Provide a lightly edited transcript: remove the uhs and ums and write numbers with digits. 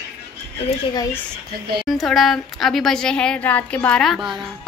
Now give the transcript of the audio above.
ये देखिए गाइस, थक गए हम थोड़ा। अभी बज रहे हैं रात के 12।